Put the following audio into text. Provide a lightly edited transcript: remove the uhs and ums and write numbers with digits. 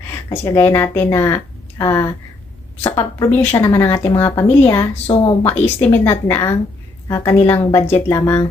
Kasi kagaya natin na sa probinsya naman ng ating mga pamilya, so ma-estimate natin na ang kanilang budget lamang.